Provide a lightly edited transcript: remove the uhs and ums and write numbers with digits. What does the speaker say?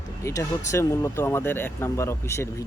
এটা হচ্ছে মূলত আমাদের ১ নাম্বার অফিসের।